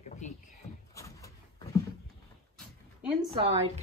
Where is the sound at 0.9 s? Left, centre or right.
Centre.